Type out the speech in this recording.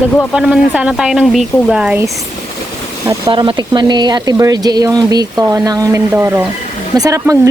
Gagawa pa naman sana tayo ng biko, guys. At para matikman ni Ate Virgie yung biko ng Mindoro. Masarap.